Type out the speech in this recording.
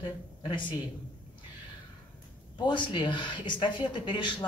России. После эстафета перешла.